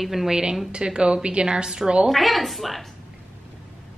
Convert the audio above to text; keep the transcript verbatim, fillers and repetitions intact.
We've been waiting to go begin our stroll. I haven't slept.